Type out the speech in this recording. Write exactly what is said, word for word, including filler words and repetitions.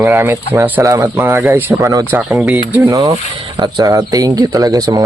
Maraming salamat mga guys sa panood sa aking video, no? At uh, thank you talaga sa mga